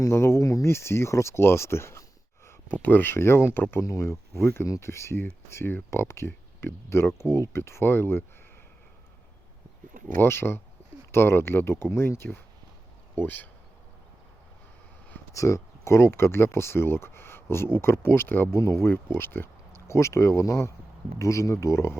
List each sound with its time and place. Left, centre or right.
0.0 s speech: left
10.2 s speech: left
15.3 s speech: left